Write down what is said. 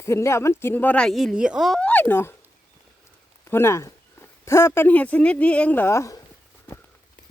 ขึ้นแล้วมันกินบ่ได้อีหลีโอ้ยเนาะ พุ่นน่ะ เธอเป็นเห็ดชนิดนี้เองเหรอ?